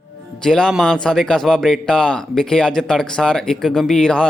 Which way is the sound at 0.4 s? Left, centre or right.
Centre.